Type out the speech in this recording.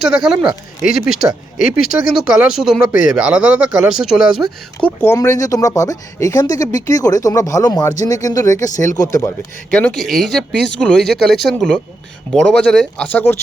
দেখালাম না, এই যে পিসটা, এই পিসটার কিন্তু কালার্সও তোমরা পেয়ে যাবে, আলাদা আলাদা কালার্সে চলে আসবে, খুব কম রেঞ্জে তোমরা পাবে। এখান থেকে বিক্রি করে তোমরা ভালো মার্জিনে কিন্তু রেখে সেল করতে পারবে। কেন কি এই যে পিসগুলো, এই যে কালেকশানগুলো বড় বাজারে আশা করছি।